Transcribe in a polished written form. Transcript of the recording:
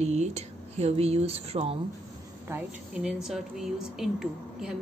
Delete, here we use from, right? In insert we use into.